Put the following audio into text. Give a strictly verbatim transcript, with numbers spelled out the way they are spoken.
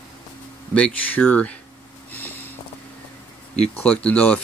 Make sure you click the